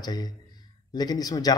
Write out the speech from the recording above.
चाहिए, लेकिन इसमें।